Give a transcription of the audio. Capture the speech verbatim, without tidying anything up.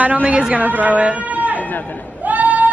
I don't think he's gonna throw it. He's not gonna.